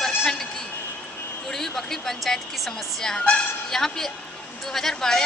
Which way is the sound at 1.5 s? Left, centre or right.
Centre.